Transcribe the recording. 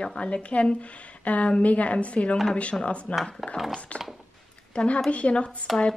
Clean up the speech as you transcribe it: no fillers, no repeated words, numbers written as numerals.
Auch alle kennen. Mega Empfehlung, habe ich schon oft nachgekauft. Dann habe ich hier noch zwei